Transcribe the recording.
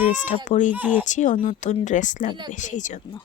ড্রেসটা পরিয়ে দিয়েছি, ও নতুন ড্রেস লাগবে সেই জন্য।